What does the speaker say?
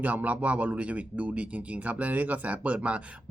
ยอมรับว่าวาลูริเจวิกดูดีจริงๆครับและในกระแสเปิดมา